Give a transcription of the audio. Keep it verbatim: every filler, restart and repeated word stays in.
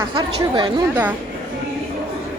Харчове, ну да.